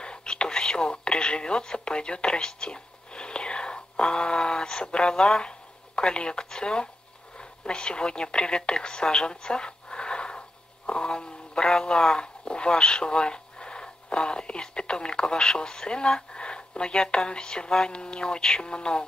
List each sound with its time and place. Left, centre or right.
0.0 s speech: left